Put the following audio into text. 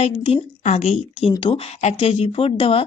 একদিন আগেই কিন্তু একটা রিপোর্ট দেওয়া।